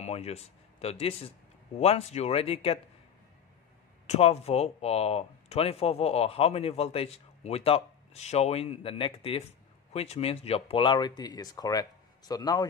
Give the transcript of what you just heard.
Use. So this is once you already get 12 volt or 24 volt or how many voltage without showing the negative, which means your polarity is correct. So now.